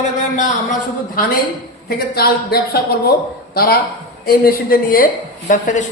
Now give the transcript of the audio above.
মনে করেন না আমরা শুধু ধানেই থেকে চাল ব্যবসা করব, তারা এই মেশিনটা নিয়ে ব্যবসাটা।